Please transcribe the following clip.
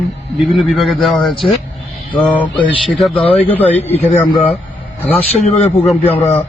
বিভিন্ন বিভাগে দেওয়া হয়েছে। তো সেটার ধারাবাহিকতায় এখানে আমরা রাজশাহী বিভাগের প্রোগ্রামটি আমরা।